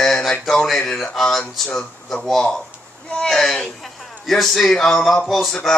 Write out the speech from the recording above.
And I donated it onto the wall. Yay! And you see, I'll post it back.